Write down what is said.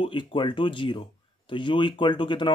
Equal to 0। तो u equal to कितना?